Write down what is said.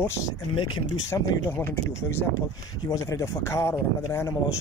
And make him do something you don't want him to do. For example, he was afraid of a car or another animal.